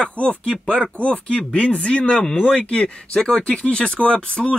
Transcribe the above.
Страховки, парковки, бензина, мойки, всякого технического обслуживания.